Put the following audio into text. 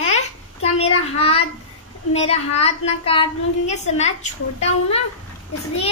क्या मेरा हाथ ना काट लूँ, क्योंकि मैं छोटा हूँ ना, इसलिए।